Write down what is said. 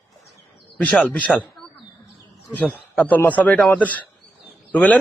বিশাল বিশাল বিশাল কাতল মাছ হবে এটা আমাদের রুবেলের।